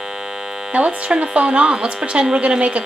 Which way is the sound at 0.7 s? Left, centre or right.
Right.